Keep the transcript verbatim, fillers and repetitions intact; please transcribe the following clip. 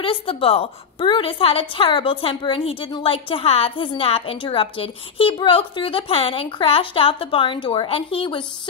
Brutus the bull. Brutus had a terrible temper and he didn't like to have his nap interrupted. He broke through the pen and crashed out the barn door, and he was